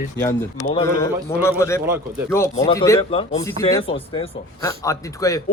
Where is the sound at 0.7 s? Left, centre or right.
Centre.